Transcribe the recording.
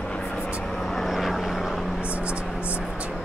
15, 16, 17.